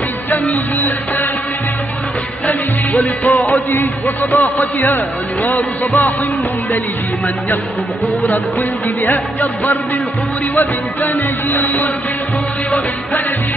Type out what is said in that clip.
السمج. ولطاعته وصباحتها أنوار صباح منبلج. من يخطب حور الخلد بها يظفر بالحور وبالفنج.